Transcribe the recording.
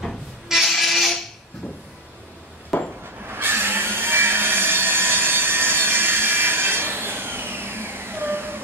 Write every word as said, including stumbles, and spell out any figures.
(no speech)